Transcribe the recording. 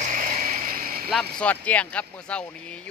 ลำสอดแจ้งครับ มื้อเช้านี้อย